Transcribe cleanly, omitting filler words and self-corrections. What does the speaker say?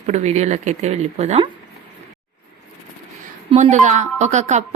ఇప్పుడు వీడియోలోకి అయితే వెళ్ళిపోదాం. ముందుగా ఒక కప్